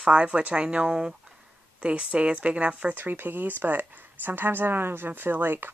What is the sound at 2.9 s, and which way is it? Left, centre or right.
Speech, right.